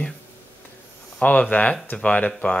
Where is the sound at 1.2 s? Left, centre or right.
Centre.